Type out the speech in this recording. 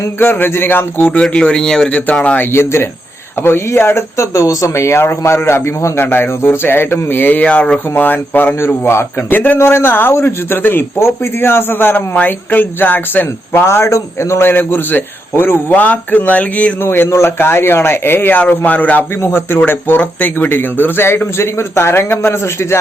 ശങ്കർ രജനികാന്ത് കൂട്ടുകെട്ടിൽ ഒരുങ്ങിയ ഒരു ചിത്രമാണ് യന്തിരൻ. അപ്പോൾ ഈ അടുത്ത ദിവസം AR Rahman ഒരു അഭിമുഖം കണ്ടായിരുന്നു. തീർച്ചയായിട്ടും AR Rahman പറഞ്ഞൊരു വാക്കുണ്ട്. യന്തിരൻ എന്ന് പറയുന്ന ആ ഒരു ചിത്രത്തിൽ പോപ്പ് ഇതിഹാസ താരം മൈക്കിൾ ജാക്സൺ പാടും എന്നുള്ളതിനെ കുറിച്ച് ഒരു വാക്ക് നൽകിയിരുന്നു എന്നുള്ള കാര്യമാണ് AR Rahman ഒരു അഭിമുഖത്തിലൂടെ പുറത്തേക്ക് വിട്ടിരിക്കുന്നത്. തീർച്ചയായിട്ടും ശരിക്കും ഒരു തരംഗം തന്നെ സൃഷ്ടിച്ച